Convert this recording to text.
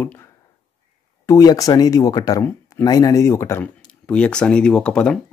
2x అనేది ఒక term, 9 అనేది ఒక టర్మ్. 2x అనేది ఒక పదం,